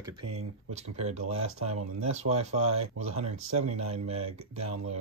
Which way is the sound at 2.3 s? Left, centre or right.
Right.